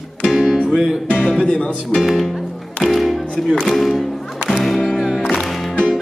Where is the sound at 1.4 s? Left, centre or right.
Centre.